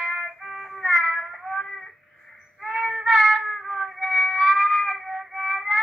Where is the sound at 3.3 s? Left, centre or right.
Centre.